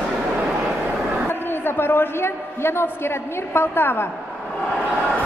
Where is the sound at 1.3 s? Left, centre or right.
Left.